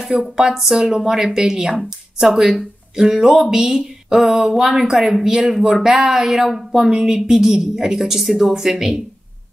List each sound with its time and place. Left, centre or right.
0.2 s speech: centre
6.9 s speech: right